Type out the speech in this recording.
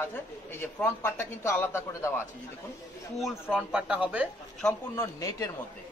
আছে। এই যে ফ্রন্ট পার্টটা কিন্তু আলাদা করে দেওয়া আছে, যে দেখুন ফুল ফ্রন্ট পার্টটা হবে সম্পূর্ণ নেটের মধ্যে।